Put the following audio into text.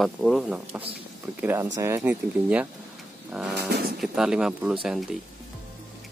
40. Nah, pas perkiraan saya ini tingginya sekitar 50 cm.